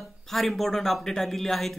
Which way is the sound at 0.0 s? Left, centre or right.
Centre.